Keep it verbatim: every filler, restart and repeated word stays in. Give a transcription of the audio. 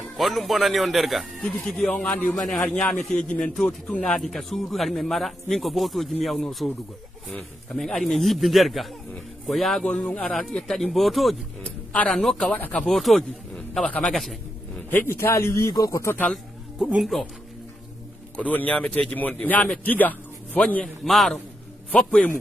Ko honɗum bonani on nder ga? Tigi tigi on andi menen har ñaameteeji men tooti tun naadi ka suudu, har men mara min ko botoji mi yawno soodugol. Ka min ari min hibbi nder ga. Ko yaagol nun ara ƴetta ɗin botoji, ara nokka waɗa ka botoji, tawa ka magasin. Heƴƴitaali wiigol ko total ko ɗum ɗo. Ko ɗum woni ñaameteeji mon ɗin? Ñaame tiga, foññe, maaro, foppo e mum.